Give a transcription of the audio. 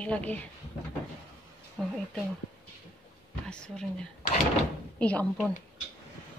Ini lagi. Oh, itu kasurnya. Ih, ampun.